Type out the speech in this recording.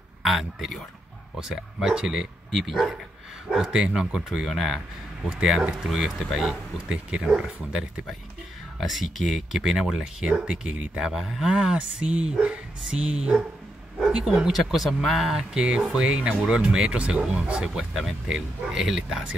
anterior. O sea, Bachelet y Piñera. Ustedes no han construido nada, ustedes han destruido este país, ustedes quieren refundar este país. Así que qué pena por la gente que gritaba, ah, sí, sí. Y como muchas cosas más que fue, inauguró el metro según supuestamente él estaba haciendo.